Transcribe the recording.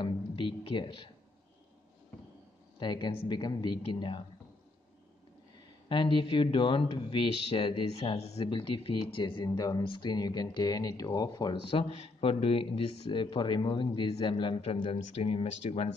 Bigger. The icons become big now. And if you don't wish these accessibility features in the home screen, you can turn it off also. For doing this, for removing this emblem from the home screen, you must once